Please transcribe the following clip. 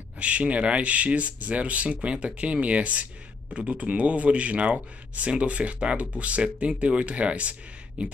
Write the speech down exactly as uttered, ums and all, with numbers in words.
A Shineray X zero cinquenta Q M S, produto novo original, sendo ofertado por setenta e oito reais.